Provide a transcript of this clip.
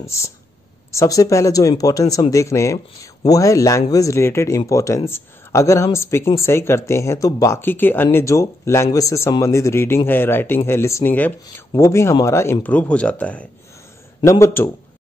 सबसे पहले जो इम्पोर्टेंस हम देख रहे हैं वो है language related importance. अगर हम स्पीकिंग सही करते हैं तो बाकी के अन्य जो लैंग्वेज से संबंधित रीडिंग है, राइटिंग है, लिसनिंग है, वो भी हमारा इम्प्रूव हो जाता है। नंबर 2,